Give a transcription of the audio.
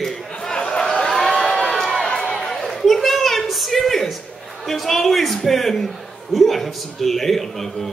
Well, no, I'm serious. There's always been, ooh, I have some delay on my voice.